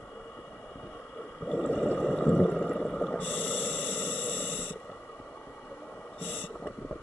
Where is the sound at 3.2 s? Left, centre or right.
Left.